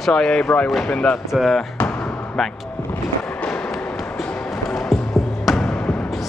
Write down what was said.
Try a bri whip in that bank.